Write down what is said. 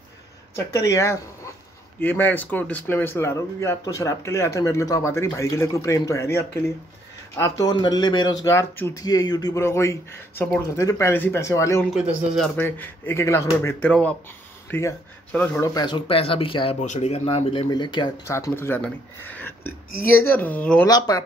चक्कर ये है, ये मैं इसको डिस्प्ले में इसलिए ला रहा हूँ क्योंकि आप तो शराब के लिए आते हैं, मेरे लिए तो आप आते नहीं, भाई के लिए कोई प्रेम तो है नहीं आपके लिए। आप तो नल्ले बेरोजगार चूतिए यूट्यूबरों को ही सपोर्ट करते हैं जो पहले से ही पैसे वाले हैं, उनको ही 10-10 हज़ार रुपये, 1-1 लाख रुपये भेजते रहो आप, ठीक है। चलो छोड़ो, पैसा भी क्या है भोसड़ी का, ना मिले मिले क्या, साथ में तो जाना नहीं। ये जो रोला।